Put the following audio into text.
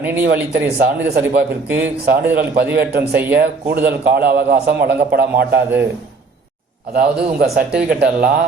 கணினி வழித்தறி சான்றிதழ் சரிபார்ப்பிற்கு சான்றிதழ்களை பதிவேற்றம் செய்ய கூடுதல் கால அவகாசம் வழங்கப்பட மாட்டாது. அதாவது உங்கள் சர்டிஃபிகேட் எல்லாம்